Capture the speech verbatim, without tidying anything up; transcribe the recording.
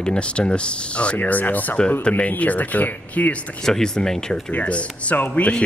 In this Oh, yes, scenario, the, the main character. he Is the king. He is the king. So he's the main character. Yes. The, so we.